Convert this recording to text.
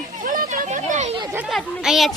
અહીંયા.